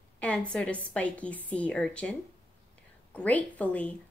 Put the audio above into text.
Answered a spiky sea urchin. Gratefully,